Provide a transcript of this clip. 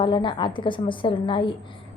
వలన ఆర్థిక సమస్యలున్నాయి.